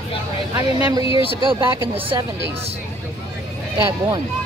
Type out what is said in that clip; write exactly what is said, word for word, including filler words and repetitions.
I remember years ago back in the seventies, that one.